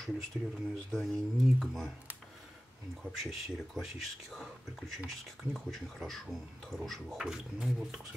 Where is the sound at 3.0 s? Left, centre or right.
Centre.